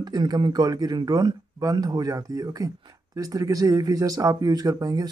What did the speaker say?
Incoming call की ringtone बंद हो जाती है। ओके, तो इस तरीके से ये फीचर्स आप यूज कर पाएंगे।